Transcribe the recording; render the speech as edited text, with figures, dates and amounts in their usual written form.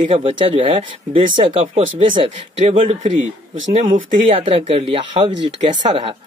का बच्चा जो है बेशक, ऑफकोर्स बेशक, ट्रेवल्ड फ्री, उसने मुफ्त ही यात्रा कर लिया। How is it, कैसा रहा?